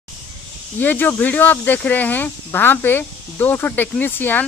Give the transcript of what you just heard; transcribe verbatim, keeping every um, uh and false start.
ये जो वीडियो आप देख रहे हैं वहाँ पे दो ठो टेक्नीशियन।